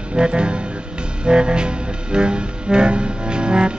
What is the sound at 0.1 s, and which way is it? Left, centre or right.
Music, right.